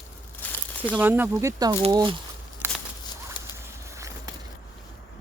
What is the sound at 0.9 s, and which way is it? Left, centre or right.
Speech, centre.